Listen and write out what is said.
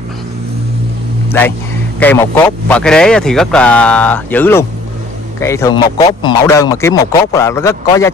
Đây, cây một cốt và cái đế thì rất là dữ luôn. Cây thường một cốt, mẫu đơn mà kiếm một cốt là nó rất có giá.